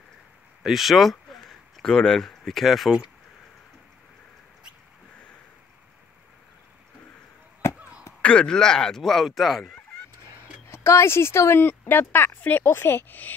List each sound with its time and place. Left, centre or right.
0.6 s speech: centre
8.2 s speech: centre
10.7 s speech: left
11.6 s speech: left